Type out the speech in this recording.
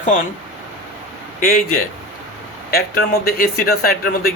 এখন এই যে একটার মধ্যে অ্যাসিড আছে, একটার মধ্যে।